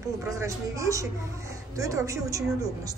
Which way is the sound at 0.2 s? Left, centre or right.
Centre.